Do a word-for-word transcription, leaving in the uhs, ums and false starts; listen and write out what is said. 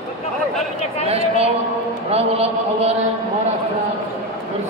Next bout, Rahul Aware, Maharashtra.